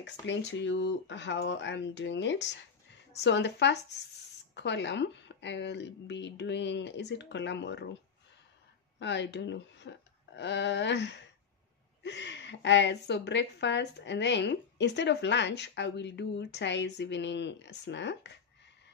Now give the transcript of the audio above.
Explain to you how I'm doing it. So on the first column, I will be doing, is it column or row? I don't know. So breakfast, and then instead of lunch, I will do Ty's evening snack.